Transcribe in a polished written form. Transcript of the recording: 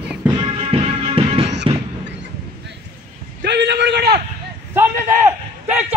सामने से।